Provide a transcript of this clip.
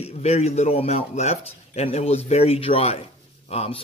Very little amount left, and it was very dry. So